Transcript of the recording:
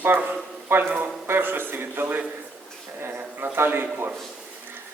Пальму першості віддали Наталії Корс.